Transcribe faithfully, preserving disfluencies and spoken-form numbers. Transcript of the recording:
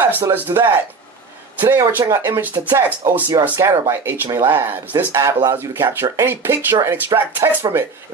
So let's do that. Today we're checking out Image to Text O C R Scanner by H M A Labs. This app allows you to capture any picture and extract text from it.